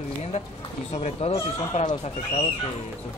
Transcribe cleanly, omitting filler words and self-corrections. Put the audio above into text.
Vivienda y sobre todo si son para los afectados que